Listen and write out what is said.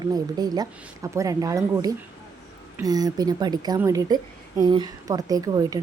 എവിടെയില്ല. അപ്പോൾ രണ്ടാളും കൂടി പിന്നെ പഠിക്കാൻ വേണ്ടിയിട്ട് പുറത്തേക്ക് പോയിട്ടുണ്ട്.